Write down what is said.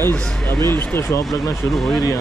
अभी तो शॉप लगना शुरू हो ही रही है।